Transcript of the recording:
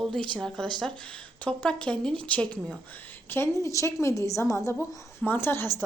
Olduğu için arkadaşlar toprak kendini çekmiyor. Kendini çekmediği zaman da bu mantar hastalığı.